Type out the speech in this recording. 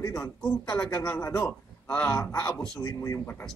Nun kung talagang ang aabusuhin mo yung batas.